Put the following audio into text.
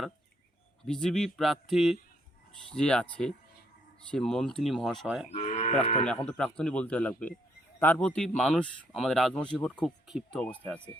BJP প্রার্থী যে আছে সে মন্ত্রী মহাশয় প্রাক্তন, এখন তো প্রাক্তনই বলতে লাগবে, তার প্রতি মানুষ আমাদের রাজবংশী ভোট খুব ক্ষিপ্ত অবস্থায় আছে।